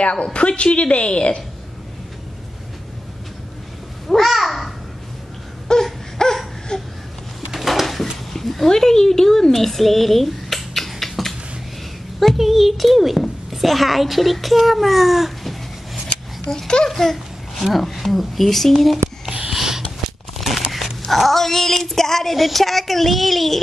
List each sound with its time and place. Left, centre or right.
0.1 s a woman's voice: left
4.1 s babbling: centre
5.7 s baby cry: left
6.2 s a sound: left
7.5 s pigeon: centre
7.8 s a sound: centre
12.4 s a child's voice: centre
16.6 s a child's voice: left
16.9 s a child's voice: centre
19.5 s a sound: centre
20.3 s a sound: centre
21.1 s speech: centre